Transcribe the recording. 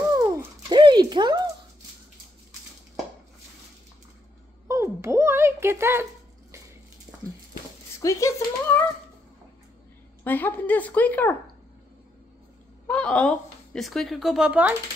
Oh, there you go. Oh boy, get that. Squeak it some more. What happened to the squeaker? Uh-oh. Did squeaker go bye-bye?